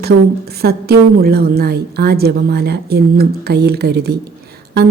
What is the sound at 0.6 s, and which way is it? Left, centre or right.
A woman's voice, right.